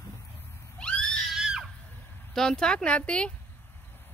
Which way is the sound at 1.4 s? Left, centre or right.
Centre.